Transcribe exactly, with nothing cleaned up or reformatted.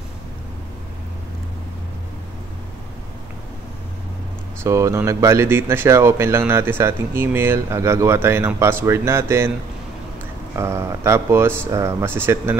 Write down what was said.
So, nung nag-validate na siya, open lang natin sa ating email. Uh, gagawa tayo ng password natin. Uh, tapos, uh, masiset na